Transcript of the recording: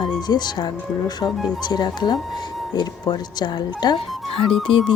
আর এই যে শাকগুলো সব বেছে রাখলাম। এরপর চালটা হাঁড়িতে।